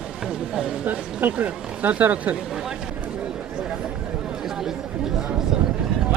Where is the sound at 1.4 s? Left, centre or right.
Right.